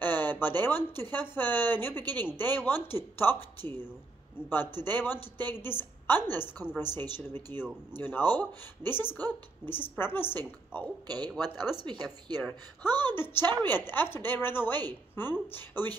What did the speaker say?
But they want to have a new beginning. They want to talk to you, but they want to take this honest conversation with you, you know. This is good. This is promising. Okay, what else we have here? Huh, the Chariot after they ran away. We